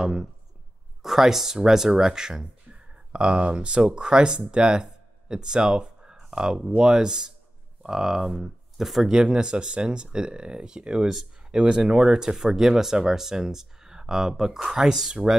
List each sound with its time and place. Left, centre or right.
0.0 s speech: centre
4.8 s a sound: centre
6.8 s speech: centre
9.1 s speech: right